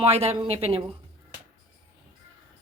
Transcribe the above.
ময়দা মেপে নেব।